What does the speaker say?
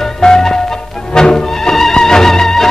(no speech)